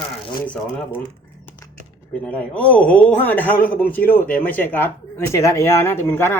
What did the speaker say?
ซองที่สองนะครับผม เป็นอะไร โอ้โห5ดาวนะครับผมชิโร่แต่ไม่ใช่การ์ด AR นะแต่เป็นการ์ด